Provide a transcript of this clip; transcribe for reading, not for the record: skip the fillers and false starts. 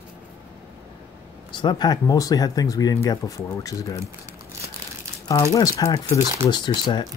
So that pack mostly had things we didn't get before, which is good. Last pack for this blister set.